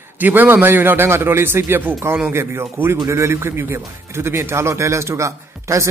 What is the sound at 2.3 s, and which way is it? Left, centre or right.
A man's voice, right.